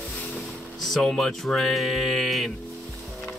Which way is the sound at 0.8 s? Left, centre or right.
Centre.